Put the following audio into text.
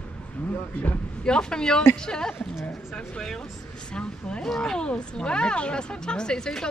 Yorkshire. You're from Yorkshire? Yeah. South Wales. South Wales. Wow, that's fantastic. So you've got